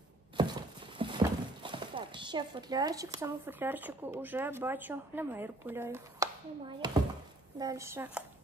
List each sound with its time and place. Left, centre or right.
0.4 s a woman's voice: centre